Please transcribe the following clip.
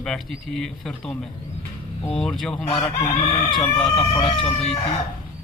बैठती थी फिरतों में। और जब हमारा टूर्नामेंट चल रहा था, फड़क चल रही थी।